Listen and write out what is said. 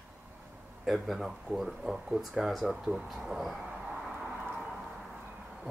Ebben akkor a kockázatot a